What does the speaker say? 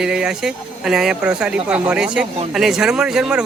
રહ્યા છે અને અહીંયા પ્રસાદી પણ મળે છે અને ઝરમર ઝરમર.